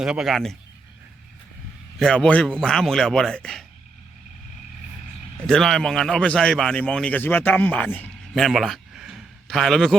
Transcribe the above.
ครับอาการนี่ แล้วบ่เฮ็ดหาหม่องแล้วบ่ได้ เดี๋ยวหน่อยหม่องนั้นเอาไปใส่บาดนี่หม่องนี้ก็สิว่าต่ำบาดนี่แม่นบ่ล่ะ ถ่ายรถไมคโคร